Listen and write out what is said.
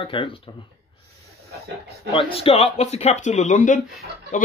That counts. Right, Scott, what's the capital of London?